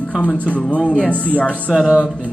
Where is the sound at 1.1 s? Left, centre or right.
Left.